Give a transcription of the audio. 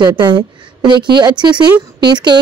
जाता है। तो देखिए अच्छे से पीस के।